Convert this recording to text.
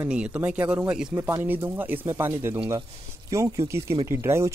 नहीं है। तो मैं क्या करूँगा, इसमें पानी नहीं दूंगा, इसमें पानी दे दूंगा। क्यों? क्योंकि इसकी मिट्टी ड्राई हो।